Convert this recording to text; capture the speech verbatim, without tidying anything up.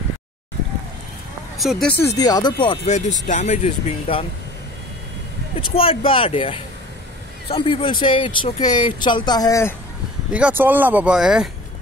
So this is the other part where this damage is being done. It's quite bad here. Some people say it's okay, chalta hai. You got cholna baba eh.